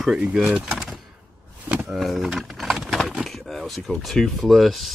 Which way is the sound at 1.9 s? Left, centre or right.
Centre.